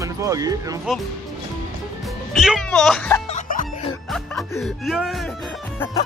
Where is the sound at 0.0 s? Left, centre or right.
Centre.